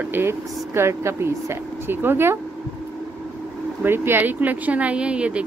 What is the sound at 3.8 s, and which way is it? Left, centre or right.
Speech, right.